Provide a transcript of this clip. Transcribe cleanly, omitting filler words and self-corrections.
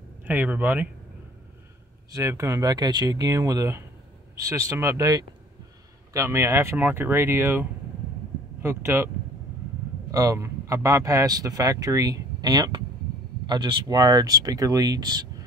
Hey everybody, Zebb coming back at you again with a system update. Got me an aftermarket radio hooked up. I bypassed the factory amp. I just wired speaker leads.